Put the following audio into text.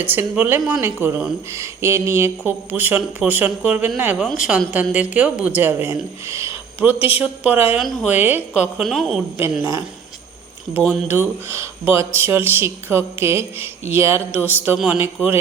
বলে মনে করুন। এ নিয়ে খুব পোষণ করবেন না এবং সন্তানদেরকেও বুঝাবেন। প্রতিশোধ পরায়ণ হয়ে কখনো উঠবেন না। বন্ধু বৎসল শিক্ষককে ইয়ার দোস্ত মনে করে।